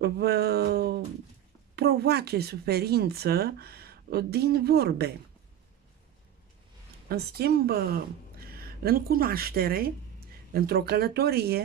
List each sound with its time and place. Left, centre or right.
0.0 s speech: right
7.1 s speech: right